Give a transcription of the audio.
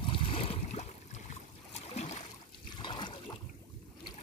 (no speech)